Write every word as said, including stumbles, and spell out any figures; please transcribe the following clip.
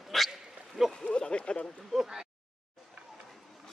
នោះដឹងហើយដឹង។